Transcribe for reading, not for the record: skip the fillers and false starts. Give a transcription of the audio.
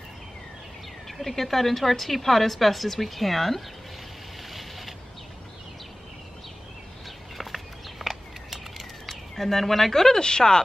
Try to get that into our teapot as best as we can. And then when I go to the shop,